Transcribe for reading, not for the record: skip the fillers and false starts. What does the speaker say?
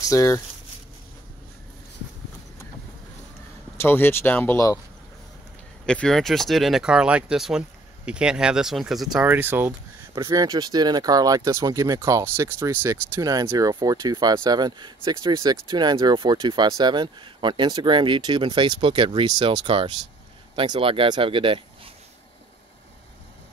There. Tow hitch down below. If you're interested in a car like this one, you can't have this one because it's already sold. But if you're interested in a car like this one, give me a call, 636-290-4257, 636-290-4257, on Instagram, YouTube, and Facebook at Reese Sells Cars. Thanks a lot, guys. Have a good day.